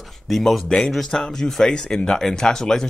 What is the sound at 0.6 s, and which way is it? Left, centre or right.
A man's voice, centre.